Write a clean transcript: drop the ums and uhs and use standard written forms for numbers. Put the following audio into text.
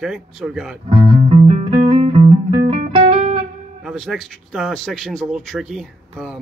Okay, so we've got, now this next section is a little tricky.